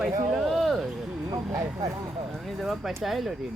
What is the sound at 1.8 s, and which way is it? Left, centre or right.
Speech, right.